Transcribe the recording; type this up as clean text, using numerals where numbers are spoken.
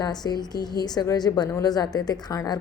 असेल की हे सगळं जे बनवलं जातं ते खाणार.